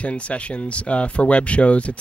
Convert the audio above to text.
10 sessions for web shows.